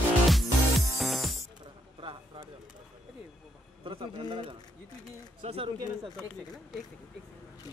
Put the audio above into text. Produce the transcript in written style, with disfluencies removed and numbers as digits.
थोड़ा सा अंदर आ जाना। जीतू जी। सर, सर, रुकिए ना सर, सर। एक सेकंड, एक सेकंड, एक सेकंड।